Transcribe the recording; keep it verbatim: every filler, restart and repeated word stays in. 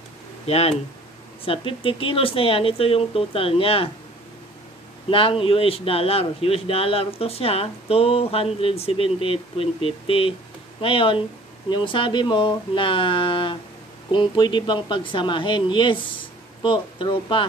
Yan. Sa fifty kilos na yan, ito yung total niya ng U S dollar. U S dollar to siya, two hundred seventy-eight point five zero. Ngayon, yung sabi mo na kung pwede bang pagsamahin, yes po, tropa.